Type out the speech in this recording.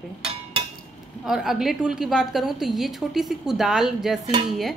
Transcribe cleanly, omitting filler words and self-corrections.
और अगले टूल की बात करूं तो ये छोटी सी कुदाल जैसी ही है।